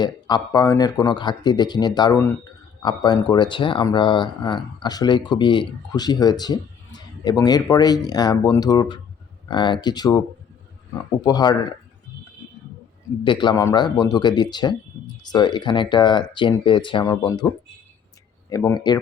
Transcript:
আপ্যায়নের কোনো ঘাটতি দেখিনি, দারুণ আপ্যায়ন করেছে। আমরা আসলেই খুবই খুশি হয়েছি। এবং এরপরেই বন্ধুর কিছু উপহার দেখলাম আমরা, বন্ধুকে দিচ্ছে। সো এখানে একটা চেন পেয়েছে আমার বন্ধু। এবং এর।